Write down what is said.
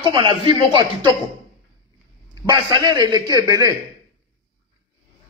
Akoma na vie moko ya kitoko. Basalaire eleki ebele.